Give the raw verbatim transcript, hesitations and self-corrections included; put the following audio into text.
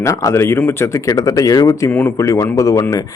அதில் இரும்புச்சத்து கிட்டத்தட்ட எழுபத்தி மூணு புள்ளி ஒன்பது ஒன்று.